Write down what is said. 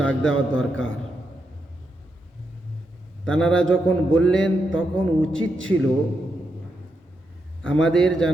ডাক দেওয়া দরকার। তানারা যখন বললেন তখন উচিত ছিল আমাদের।